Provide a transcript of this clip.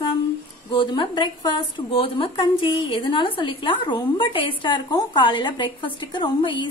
கோதுமை பிரேக்ஃபாஸ்ட், கோதுமை கஞ்சி எதுனாலும் சொல்லிக்கலாம். ரொம்ப டேஸ்டா இருக்கும். காலையில பிரேக்ஃபாஸ்ட்டுக்கு ரொம்ப.